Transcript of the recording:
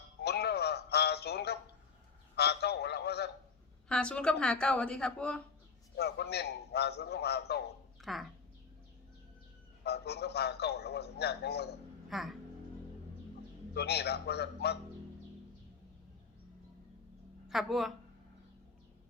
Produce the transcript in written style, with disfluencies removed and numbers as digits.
0 เนาะ 50 กับ 59 ละว่าซั่น 50 กับ 59 ว่าติค่ะปู่ เออ เพิ่นเน้น 50 กับ 59 ค่ะ 50 กับ 59 แล้วว่าซั่น ยากหยังว่าซั่น ค่ะ ตัวนี้ละว่าซั่น มัก ค่ะปู่